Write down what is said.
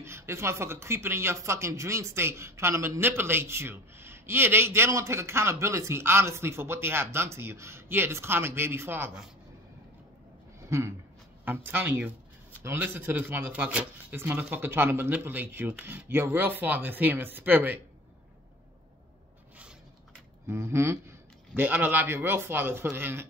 This motherfucker creeping in your fucking dream state, trying to manipulate you. Yeah, they don't want to take accountability, honestly, for what they have done to you. Yeah, this karmic baby father. I'm telling you. Don't listen to this motherfucker. This motherfucker trying to manipulate you. Your real father's here in spirit. They unalive your real father.